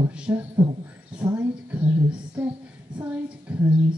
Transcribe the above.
Shuffle, side, close, step, side, close.